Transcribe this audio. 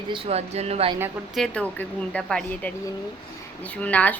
যে শোয়ার জন্য বায়না করছে, তো ওকে ঘুমটা পাড়িয়ে টাড়িয়ে নিয়ে যে না।